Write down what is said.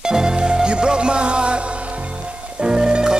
You broke my heart.